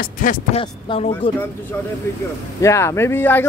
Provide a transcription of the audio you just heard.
Test, test. Now no good. Come to South Africa. Yeah, maybe I.